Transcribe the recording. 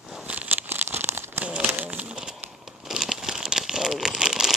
And probably just.